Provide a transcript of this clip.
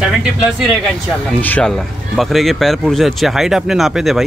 70 plus ही रहेगा इंशाल्लाह। इंशाल्लाह। बकरे के पैर पुर्जे अच्छे। हाइट आपने नापे थे भाई?